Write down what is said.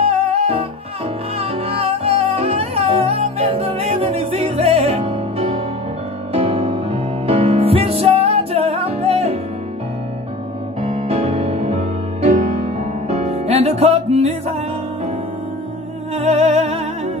And the living is easy. Fish are jumping and the cotton is high.